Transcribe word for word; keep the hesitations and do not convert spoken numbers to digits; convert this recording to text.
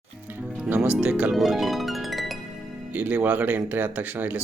ನಮಸ್ತೆ ಕಲಬುರ್ಗಿ. ಇಲ್ಲಿ ಒಳಗಡೆ ಎಂಟ್ರಿ ಆದ ತಕ್ಷಣ ಇಲ್ಲಿ.